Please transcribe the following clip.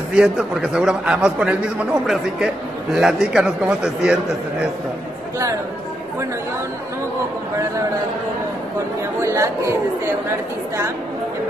Sientes? Porque seguro, además con el mismo nombre, así que platícanos cómo te sientes en esto. Claro, bueno, yo no me puedo comparar, la verdad, con mi abuela, que es una artista.